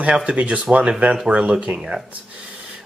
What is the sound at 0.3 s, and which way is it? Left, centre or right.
Speech, right.